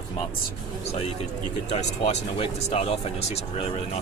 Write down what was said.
Months. So you could dose twice in a week to start off, and you'll see some really, really nice.